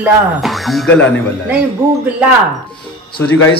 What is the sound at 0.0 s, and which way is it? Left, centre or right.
Speech, centre.